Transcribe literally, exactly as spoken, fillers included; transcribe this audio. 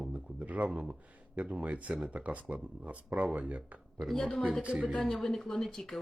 Державному. Я думаю, це не така складна справа, як перемогти Я думаю, таке у цій війні. питання виникло не тільки.